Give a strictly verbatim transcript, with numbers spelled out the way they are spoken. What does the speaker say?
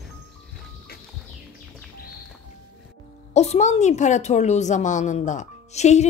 Osmanlı İmparatorluğu zamanında şehrin